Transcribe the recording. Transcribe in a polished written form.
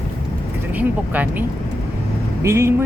그런 행복감이 밀물.